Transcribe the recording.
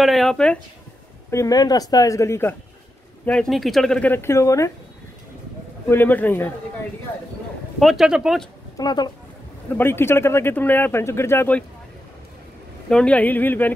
है यहाँ पे, और ये मेन रास्ता है इस गली का। यहाँ इतनी कीचड़ करके रखी लोगों ने, कोई लिमिट नहीं है। पहुँच चाचा पहुँच, चला चला। तो बड़ी कीचड़ कर रखी तुमने यार, पहन गिर जाए कोई। लौंडिया हील व्हील पहन।